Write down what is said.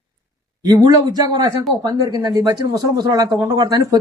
ఈ ఊళ్ళో ఉద్యోగం రాసాక ఒక పని దొరికిందండి. ఈ మధ్యన ముసలి ముసలి వాళ్ళంతా ఉండకూడదని.